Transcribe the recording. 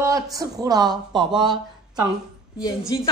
吃葡萄，宝宝长眼睛。